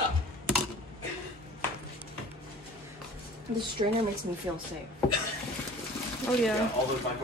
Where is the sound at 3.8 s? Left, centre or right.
Centre.